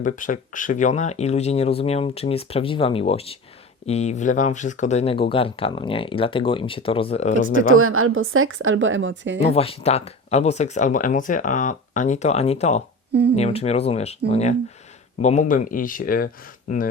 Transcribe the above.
Przekrzywiona i ludzie nie rozumieją, czym jest prawdziwa miłość. I wlewam wszystko do jednego garnka, no nie? I dlatego im się to rozmywa. Pod tytułem albo seks, albo emocje, nie? No właśnie, tak. Albo seks, albo emocje, a ani to, ani to. Nie wiem, czy mnie rozumiesz, no nie? Bo mógłbym iść.